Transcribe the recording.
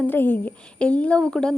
ಅಂದರೆ ಹೀಗೆ ಎಲ್ಲವೂ ಕೂಡ.